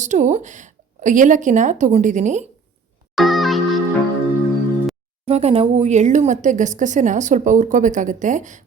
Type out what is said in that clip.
ಅಷ್ಟು ಏಲಕ್ಕಿನ ತೊಗೊಂಡಿದ್ದೀನಿ. ಇವಾಗ ನಾವು ಎಳ್ಳು ಮತ್ತು ಗಸಗಸೆನ ಸ್ವಲ್ಪ ಹುರ್ಕೋಬೇಕಾಗತ್ತೆ.